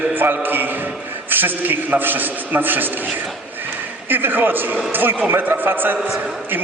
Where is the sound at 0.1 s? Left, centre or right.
Right.